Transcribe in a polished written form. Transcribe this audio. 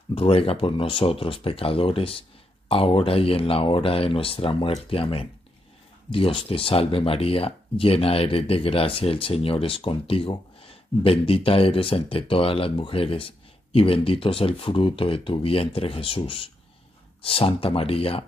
ruega por nosotros pecadores, ahora y en la hora de nuestra muerte. Amén. Dios te salve María, llena eres de gracia, el Señor es contigo, bendita eres entre todas las mujeres, y bendito es el fruto de tu vientre Jesús. Santa María,